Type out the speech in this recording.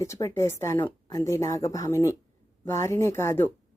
విడిచిపెట్టేస్తాను అంది నాగభామిని. వారినే కాదు,